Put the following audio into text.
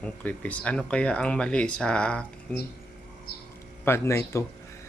Crayfish. Ano kaya ang mali sa aking pad na ito?